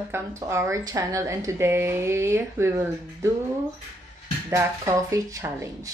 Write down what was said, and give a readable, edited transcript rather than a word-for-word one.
Welcome to our channel, and today we will do the coffee challenge.